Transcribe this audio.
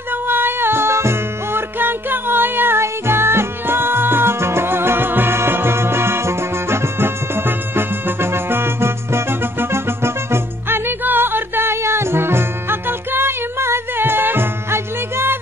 Waayo uurkanka ooya igaaryo. Anigoo ordaayan aqalka imaade ajligaada.